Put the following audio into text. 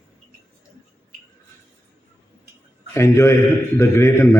Enjoy the great and